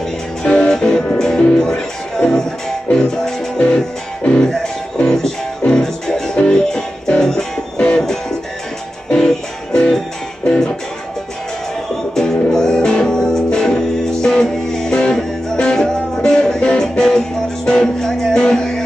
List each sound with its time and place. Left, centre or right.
0.4 s music: centre
1.6 s speech: centre
3.5 s music: left
7.7 s music: left
8.0 s music: centre
12.2 s music: centre